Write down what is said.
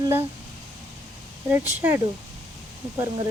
இல்லை, red shadow பாருங்கள்.